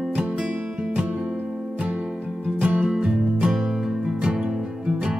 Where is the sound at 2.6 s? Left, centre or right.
Right.